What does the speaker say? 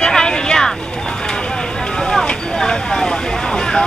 海鱼啊。